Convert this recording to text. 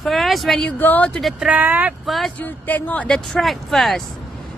First, when you go to the track, first you tengok the track first.